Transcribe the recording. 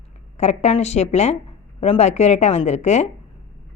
கரெக்டான ஷேப்பில் ரொம்ப அக்யூரேட்டாக வந்திருக்கு.